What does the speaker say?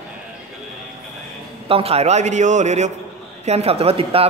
ต้องถ่าย 100 วิดีโอ เดี๋ยวแฟนคลับจะมาติดตาม